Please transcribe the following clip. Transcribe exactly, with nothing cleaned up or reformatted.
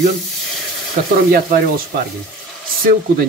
В котором я отваривал шпаргель. Ссылку на